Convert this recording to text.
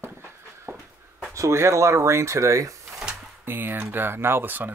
So we had a lot of rain today, and now the sun